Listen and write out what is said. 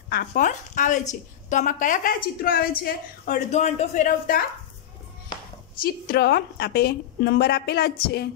આ પણ આવે છે. તો આમાં કયા કયા ચિત્રો આવે છે? અડધો આંટો ફેરવતા ચિત્ર આપે નંબર આપેલા જ છે.